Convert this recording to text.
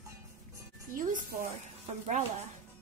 U is for umbrella.